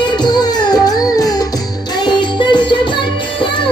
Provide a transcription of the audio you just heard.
ऐसन जवनिया।